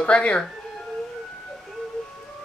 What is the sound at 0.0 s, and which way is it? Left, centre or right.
Speech, left.